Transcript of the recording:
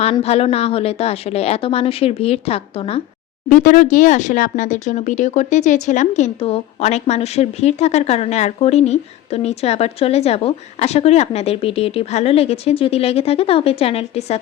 মান ভালো না হলে তো আসলে এত মানুষের ভিড় থাকতো না। ভিতরে গিয়ে আসলে আপনাদের জন্য ভিডিও করতে চেয়েছিলাম, কিন্তু অনেক মানুষের ভিড় থাকার কারণে আর করিনি। তো নিচে আবার চলে যাব। আশা করি আপনাদের ভিডিওটি ভালো লেগেছে। যদি লেগে থাকে তবে চ্যানেলটি